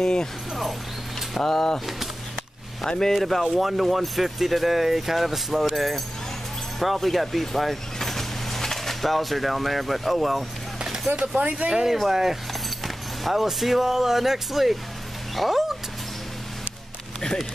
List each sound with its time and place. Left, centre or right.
0.0 s speech: left
1.4 s speech: centre
3.1 s speech: centre
11.4 s speech: right
11.7 s speech: centre